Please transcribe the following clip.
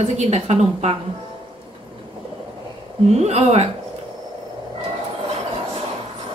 จะกินแต่ขนมปัง อร่อย